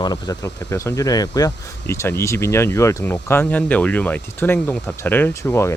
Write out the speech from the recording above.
부자트럭 대표 손준현이었고요. 2022년 6월 등록한 현대 올뉴 마이티 툰행동 탑차를 출고하게.